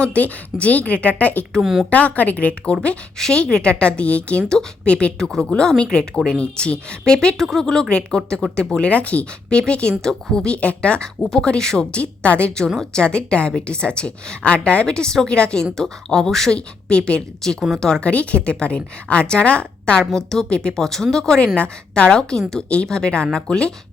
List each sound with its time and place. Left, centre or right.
0.0 s a woman's voice: left
1.6 s a woman's voice: centre
1.9 s a woman's voice: left
3.2 s a woman's voice: centre; by 12.5 s left
12.7 s a woman's voice: centre
18.0 s a woman's voice: left
20.0 s a woman's voice: centre